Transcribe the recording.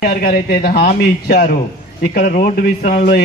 గారు అయితే హామీ ఇచ్చారు, ఇక్కడ రోడ్డు విస్తరణలో.